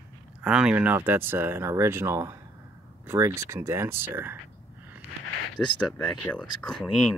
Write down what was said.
I don't even know if that's an original Briggs condenser. This stuff back here looks clean.